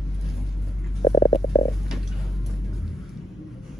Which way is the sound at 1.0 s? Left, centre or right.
Centre.